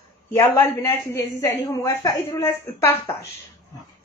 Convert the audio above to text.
يلا البنات اللي عزيزه عليهم وفاء يديروا لها ال partage.